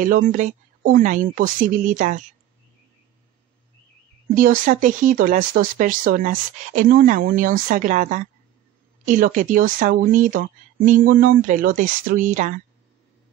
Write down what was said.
El hombre una imposibilidad. Dios ha tejido las dos personas en una unión sagrada, y lo que Dios ha unido, ningún hombre lo destruirá.